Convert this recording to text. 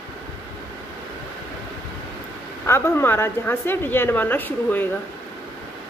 अब हमारा जहाँ से डिजाइन बनाना शुरू होएगा।